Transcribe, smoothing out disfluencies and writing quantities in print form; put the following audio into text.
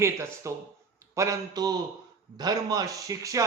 घेत असतो. परंतु धर्म शिक्षक.